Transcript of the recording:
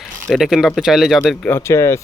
তো এটা কিন্তু আপনি চাইলে যাদের হচ্ছে।